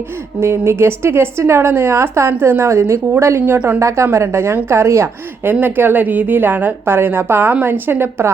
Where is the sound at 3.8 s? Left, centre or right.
Right.